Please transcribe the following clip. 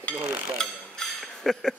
No,